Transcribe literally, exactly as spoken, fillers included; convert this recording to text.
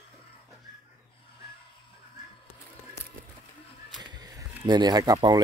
Neném vai capar um.